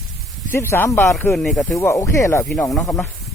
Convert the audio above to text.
13 บาทขึ้นนี่ก็ถือว่าโอเคละพี่น้องเนาะครับเนาะ